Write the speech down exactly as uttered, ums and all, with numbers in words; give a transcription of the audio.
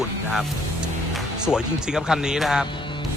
่นนะครับ สวยจริงๆครับคันนี้นะครับ